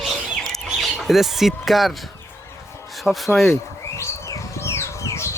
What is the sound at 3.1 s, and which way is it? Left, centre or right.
Speech, centre.